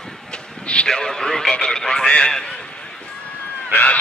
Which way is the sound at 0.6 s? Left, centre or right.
Centre.